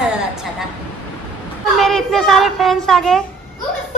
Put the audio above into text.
ज़्यादा अच्छा था। तो मेरे इतने सारे फैंस आ गए।